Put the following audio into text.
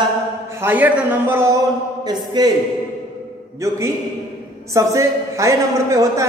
Higher the number on scale, जो कि सबसे हाई नंबर पे होता।